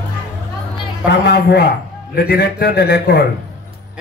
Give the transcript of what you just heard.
Par ma voix, le directeur de l'école.